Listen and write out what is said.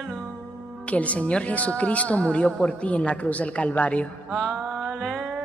Que el Señor Jesucristo murió por ti en la cruz del Calvario.